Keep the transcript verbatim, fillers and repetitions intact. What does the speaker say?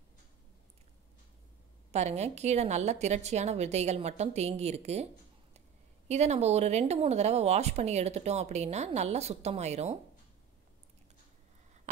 பாருங்கள், கீழே நல்லா திரட்சியான விதைகள் மட்டும் தேங்கி இருக்குது. இதை நம்ம ஒரு ரெண்டு மூணு தடவை வாஷ் பண்ணி எடுத்துட்டோம் அப்படின்னா நல்லா சுத்தமாயிரும்.